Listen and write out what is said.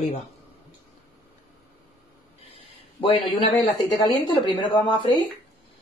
Oliva. Bueno, y una vez el aceite caliente, lo primero que vamos a freír